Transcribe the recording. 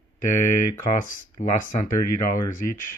They cost less than $30 each.